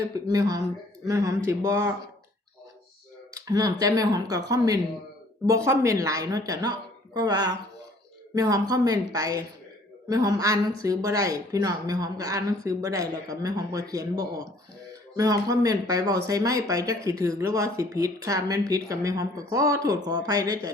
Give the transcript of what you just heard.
แม่หอมสิบ่ แต่แม่หอมก็คอมเมนต์บ่คอมเมนต์หลายเนาะจ้ะเนาะเพราะว่า แม่หอมคอมเมนต์ไป แม่หอมอ่านหนังสือบ่ได้พี่น้องแม่หอมก็อ่านหนังสือบ่ได้แล้วก็แม่หอมก็เขียนบ่ออก แม่หอมคอมเมนต์ไปเว้าใส่ไมค์ไปจักสิถูกหรือว่าสิผิดค่ะแม่นผิดก็แม่หอมก็ขอโทษขออภัยด้วยจ้ะ